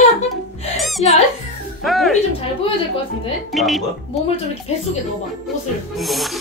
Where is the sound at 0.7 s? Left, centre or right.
Centre.